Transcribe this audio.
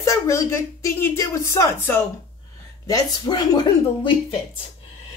That's a really good thing you did with Sun. So that's where I'm going to leave it.